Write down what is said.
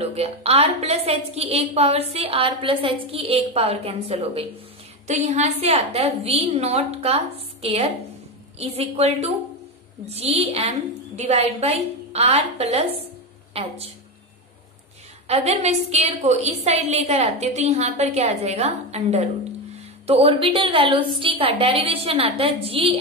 हो गया। R plus H की एक पावर से R plus H की एक पावर कैंसिल हो गई, तो यहां से आता है we not का square is equal to G M divide by R plus H। अगर मैं स्क्वायर को इस साइड लेकर आती हूँ तो यहाँ पर क्या आ जाएगा, अंडर रूट। तो ऑर्बिटल वेलोसिटी का डेरिवेशन आता है G।